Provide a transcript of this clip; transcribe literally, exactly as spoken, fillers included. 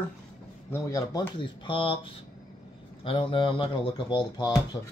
And then we got a bunch of these pops. I don't know. I'm not gonna look up all the pops. I've,